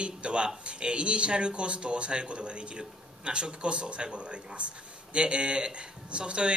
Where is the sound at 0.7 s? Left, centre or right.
Right.